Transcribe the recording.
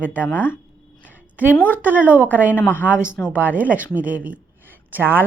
ప్రారంభిద్దామా? త్రిమూర్తులలో ఒకరైన మహావిష్ణువు భార్య లక్ష్మీదేవి. చాలా.